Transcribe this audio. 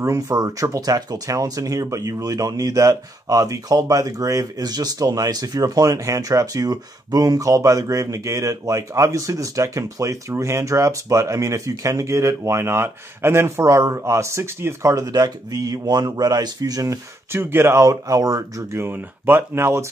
Room for triple Tactical Talents in here, but you really don't need that. The Called by the Grave is just still nice. If your opponent hand traps you, boom, Called by the Grave, negate it. Like, obviously this deck can play through hand traps, but I mean, if you can negate it, why not? And then for our 60th card of the deck, the one Red Eyes Fusion to get out our Dragoon. But now let's